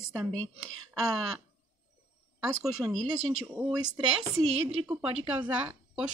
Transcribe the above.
Também as cochonilhas, gente, o estresse hídrico pode causar